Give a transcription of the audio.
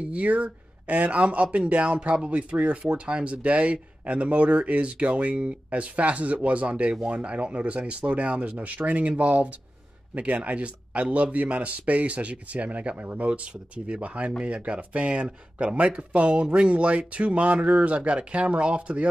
Year, and I'm up and down probably 3 or 4 times a day, and the motor is going as fast as it was on day one. I don't notice any slowdown. There's no straining involved. And again, I love the amount of space. As you can see, I mean, I got my remotes for the TV behind me. I've got a fan, I've got a microphone, ring light, 2 monitors. I've got a camera off to the